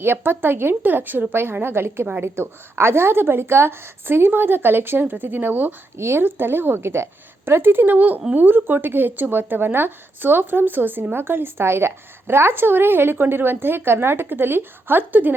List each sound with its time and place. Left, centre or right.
0.0 s speech: right